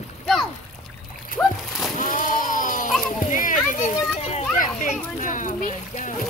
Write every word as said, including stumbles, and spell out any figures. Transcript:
Go! Oh, that big smile, my God.